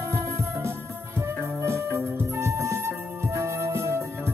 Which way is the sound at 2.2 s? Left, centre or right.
Right.